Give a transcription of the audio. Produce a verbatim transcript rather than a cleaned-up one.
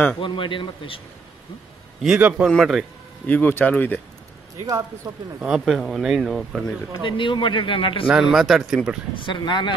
Phone ಮಾಡಿ ಮತ್ತೆ ಕಳಿಸ್ಕೊಡ್ರಿ. ಈಗ ಫೋನ್ ಮಾಡಿರಿ, ಈಗೂ ಚಾಲು ಇದೆ. ಈಗ office open. Of nine open ಇರುತ್ತೆ. ಅದೇ ನೀವು ಮಾತಾಡಿ, ನಾನು ಅಡ್ರೆಸ್. ನಾನು ಮಾತಾಡ್ತೀನಿ ಬಿಡ್ರಿ. ಸರ್, ನಾನು.